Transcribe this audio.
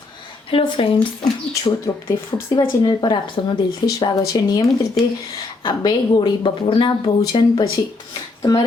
Hello friends, હું છું તૃપ્તિ. Food સેવા ચેનલ પર આપ સૌનું દિલથી સ્વાગત છે. નિયમિત રીતે આ બે ગોળી બપોરના ભોજન પછી તમારા.